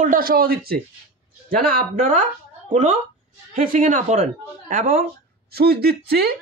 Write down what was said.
Holder সহ দিচ্ছি, যেন আপনারা কোনো হেসিংয়ে না পড়েন। এবং সুইচ দিচ্ছি।